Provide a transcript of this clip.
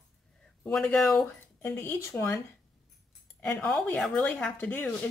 We want to go into each one, and all we really have to do is